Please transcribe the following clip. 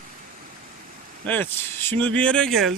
Evet, şimdi bir yere geldik.